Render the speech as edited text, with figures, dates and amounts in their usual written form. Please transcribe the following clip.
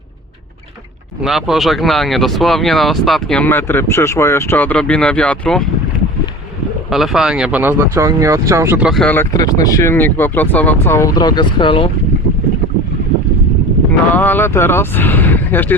Na pożegnanie, dosłownie na ostatnie metry przyszło jeszcze odrobinę wiatru. Ale fajnie, bo nas dociągnie, odciąży trochę elektryczny silnik, bo pracował całą drogę z Helu. No ale teraz, jeśli